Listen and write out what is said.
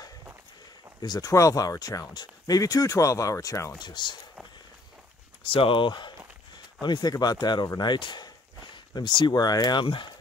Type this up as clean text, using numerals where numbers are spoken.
is a 12-hour challenge, maybe two 12-hour challenges. So let me think about that overnight. Let me see where I am.